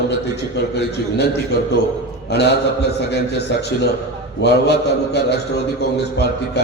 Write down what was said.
नम्रतेची, कळकळीची विनंती करतो. आणि आज आपल्या सगळ्यांच्या साक्षीनं वाळवा तालुका राष्ट्रवादी काँग्रेस पार्टी.